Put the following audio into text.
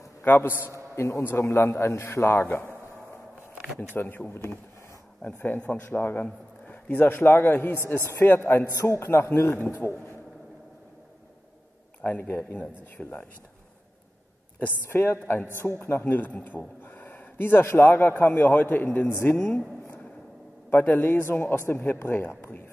Gab es in unserem Land einen Schlager. Ich bin zwar nicht unbedingt ein Fan von Schlagern. Dieser Schlager hieß: Es fährt ein Zug nach nirgendwo. Einige erinnern sich vielleicht. Es fährt ein Zug nach nirgendwo. Dieser Schlager kam mir heute in den Sinn bei der Lesung aus dem Hebräerbrief.